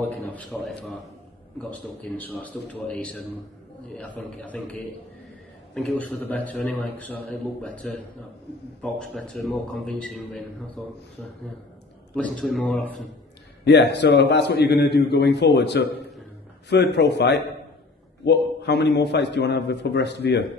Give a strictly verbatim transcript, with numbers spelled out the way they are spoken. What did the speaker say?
Bollocking off Scott if I got stuck in, so I stuck to what he said. And I think I think it I think it was for the better anyway, because it looked better, I boxed better, more convincing win, I thought. So yeah, listen to him more often. Yeah, so that's what you're gonna do going forward. So third pro fight, what? How many more fights do you wanna have for the rest of the year?